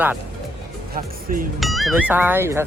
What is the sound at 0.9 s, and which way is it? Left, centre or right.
Speech, right.